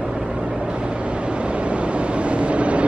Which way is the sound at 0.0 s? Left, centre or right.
Centre.